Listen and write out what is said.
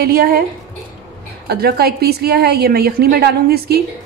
लिया है, अदरक का एक पीस लिया है, ये मैं यखनी में डालूंगी इसकी।